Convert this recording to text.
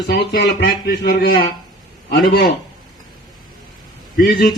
సంవత్సరాల ప్రాక్టీషనర్గా అనుభవం, పీజీ.